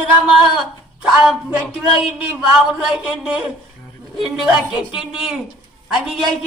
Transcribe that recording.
పెట్టి పోయింది, బాబులు వేసింది, ఇల్లు కట్టించింది, అన్ని చేసి.